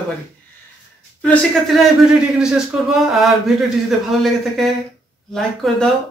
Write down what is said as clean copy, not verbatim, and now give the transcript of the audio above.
পারি। প্রিয় শিক্ষার্থীরা, এই ভিডিওটি এখানে শেষ করবো। আর ভিডিওটি যদি ভালো লেগে থাকে লাইক করে দাও।